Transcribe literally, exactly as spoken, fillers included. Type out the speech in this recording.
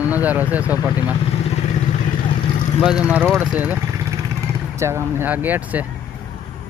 નજારો છે ચોપાટીમાં. બાજુમાં રોડ છે, જો ગામની આ ગેટ છે.